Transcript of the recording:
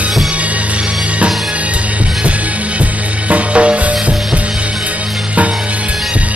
(no speech)